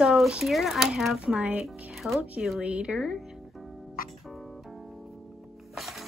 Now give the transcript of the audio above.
So here I have my calculator.